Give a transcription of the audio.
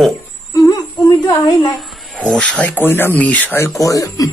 উমিটো অহাই নাই। সঁচাই কয় না মিছাই কয়?